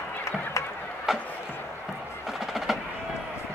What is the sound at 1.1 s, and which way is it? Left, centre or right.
Chop, centre.